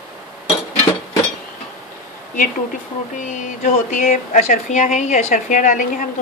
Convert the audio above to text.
ये tutti frutti जो होती है, अशरफियाँ हैं, ये अशरफियाँ डालेंगे हम।